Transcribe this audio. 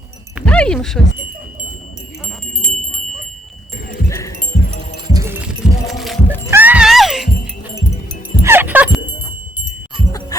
Дай їм щось.